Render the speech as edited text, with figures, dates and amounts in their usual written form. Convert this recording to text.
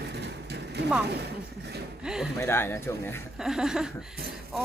พี่หมอง โอ้ไม่ได้นะช่วงเนี้ย